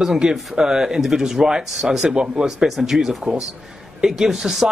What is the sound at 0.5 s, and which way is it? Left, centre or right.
Speech, centre.